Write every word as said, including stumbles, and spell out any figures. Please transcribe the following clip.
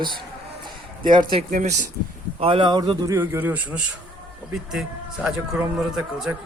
Diğer teknemiz hala orada duruyor, görüyorsunuz. O bitti. Sadece kromları takılacak.